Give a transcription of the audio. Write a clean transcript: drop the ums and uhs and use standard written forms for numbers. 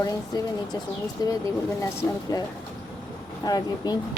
Orange দেবে, নিচে সবুজ দেবে, দিয়ে বলবে ন্যাশনাল ফ্ল্যাগ। আর আজকে পিঙ্ক।